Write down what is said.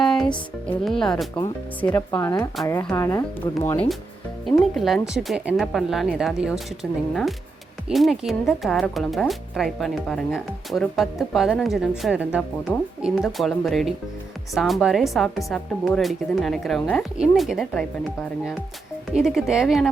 Guys, எல்லாருக்கும் சிறப்பான அழகான குட் மார்னிங். இன்றைக்கி லஞ்சுக்கு என்ன பண்ணலான்னு ஏதாவது யோசிச்சுட்டு இருந்தீங்கன்னா இன்றைக்கி இந்த காரக்குழம்பை ட்ரை பண்ணி பாருங்கள். ஒரு 10-15 நிமிஷம் இருந்தால் போதும், இந்த குழம்பு ரெடி. சாம்பாரே சாப்பிட்டு சாப்பிட்டு போர் அடிக்குதுன்னு நினைக்கிறவங்க இன்றைக்கி இதை ட்ரை பண்ணி பாருங்கள். இதுக்கு தேவையான